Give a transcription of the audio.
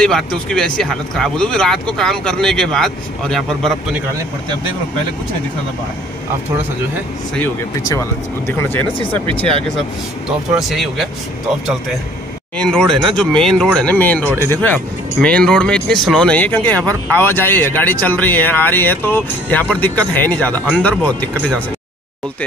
बात है, उसकी भी ऐसी हालत खराब होती है रात को काम करने के बाद। और यहाँ पर बर्फ तो निकालने पड़ते हैं। अब देख लो पहले कुछ नहीं दिख रहा था बाहर, अब थोड़ा सा जो है सही हो गया। पीछे वाला दिखना चाहिए ना शीशा पीछे आगे सब, तो अब थोड़ा सही हो गया। तो अब चलते हैं। मेन रोड है ना, जो मेन रोड है ना, मेन रोड है देखो आप, मेन रोड में इतनी स्नो नहीं है क्योंकि यहाँ पर आवाजाही है, गाड़ी चल रही है आ रही है, तो यहाँ पर दिक्कत है नहीं ज़्यादा। अंदर बहुत दिक्कत है जहाँ से बोलते।